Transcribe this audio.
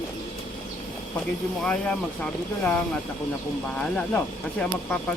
Pag hindi mo kaya, magsabi ka lang at ako na pong bahala, no? Kasi ang magpapag